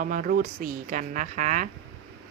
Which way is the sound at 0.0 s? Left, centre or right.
Right.